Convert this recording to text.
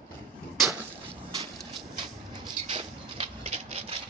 (no speech)